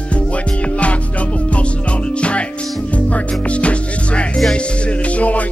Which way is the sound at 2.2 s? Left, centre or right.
Left.